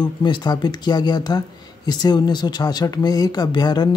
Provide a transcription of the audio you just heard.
रूप में स्थापित किया गया था। इसे 1966 में एक अभयारण्य।